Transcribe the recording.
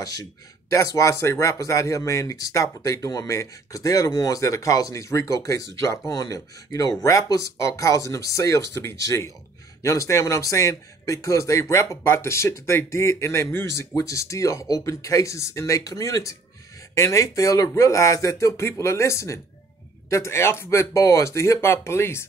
Shoe. That's why I say rappers out here, man, need to stop what they doing, man, because they're the ones that are causing these RICO cases to drop on them. You know, rappers are causing themselves to be jailed. You understand what I'm saying? Because they rap about the shit that they did in their music, which is still open cases in their community. And they fail to realize that them people are listening. That the Alphabet Boys, the hip-hop police,